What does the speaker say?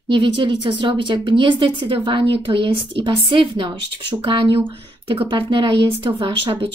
Nie wiedzieli, co zrobić, jakby niezdecydowanie to jest i pasywność w szukaniu tego partnera jest to Wasza być.